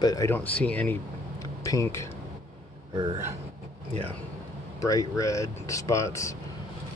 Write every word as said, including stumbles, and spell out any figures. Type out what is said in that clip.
But I don't see any pink or, yeah, bright red spots.